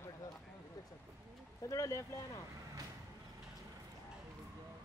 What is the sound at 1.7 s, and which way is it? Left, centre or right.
Speech, left.